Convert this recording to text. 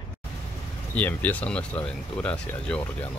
Y empieza nuestra aventura hacia Georgia.